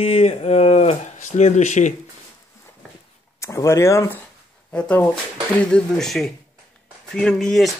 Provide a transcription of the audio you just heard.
И следующий вариант, это вот предыдущий фильм есть.